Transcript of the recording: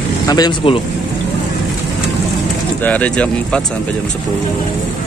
Sampai jam 10. Dari jam 4 sampai jam 10.